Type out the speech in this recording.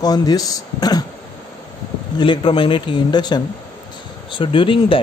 On this electromagnetic induction. So during that.